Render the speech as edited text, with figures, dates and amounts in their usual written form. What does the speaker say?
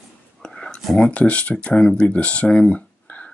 I want this to kind of be the same.